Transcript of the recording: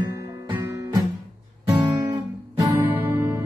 (no speech)